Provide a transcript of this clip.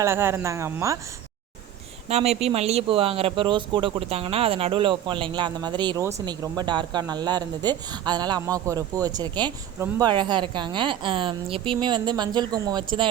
அழகாக இருந்தாங்க அம்மா. நாம் எப்பயும் மல்லிகைப்பூ வாங்குறப்ப ரோஸ் கூட கொடுத்தாங்கன்னா அதை நடுவில் வைப்போம் இல்லைங்களா, அந்த மாதிரி ரோஸ் இன்றைக்கி ரொம்ப டார்க்காக நல்லா இருந்தது. அதனால் அம்மாவுக்கு ஒரு பூ வச்சுருக்கேன். ரொம்ப அழகாக இருக்காங்க. எப்பயுமே வந்து மஞ்சள் குங்குமம் வச்சு தான்.